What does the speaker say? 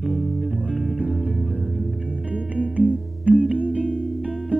(no speech)